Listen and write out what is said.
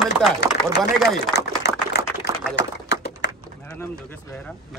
मिलता है और बनेगा ही। मेरा नाम जोगेश बेहरा, मैं।